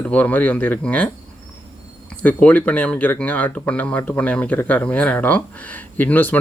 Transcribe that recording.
போகிற மாதிரி வந்து இருக்குங்க. இது கோழி பண்ணை அமைக்கிறதுக்குங்க, ஆட்டு பண்ணை மாட்டு பண்ணை அமைக்கிறதுக்கு அருமையான இடம். இன்வெஸ்ட்மெண்ட்.